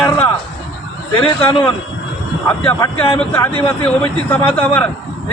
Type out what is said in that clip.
सेनेत आणून आमच्या भटक्या विमुक्त आदिवासी ओबीसी समाजावर.